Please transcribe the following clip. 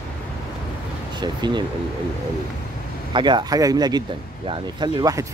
شايفين حاجة جميلة جدا، يعني خلي الواحد.